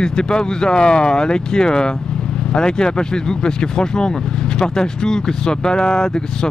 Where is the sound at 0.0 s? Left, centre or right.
Left.